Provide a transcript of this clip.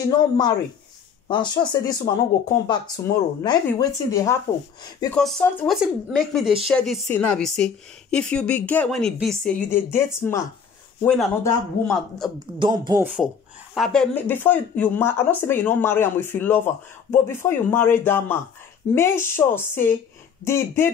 No marry. I'm sure say this woman no go come back tomorrow. Na be wetin dey happen, because something wetin make me dey share this thing now be say, if you be girl when e be say you dey date man when another woman don born for, abeg, before you marry, I no say make you no marry am if you love am, but before you marry that man, make sure say the baby.